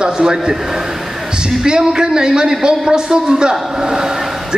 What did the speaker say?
Chachu hai. CPM khe naimani bong proshno juda. Je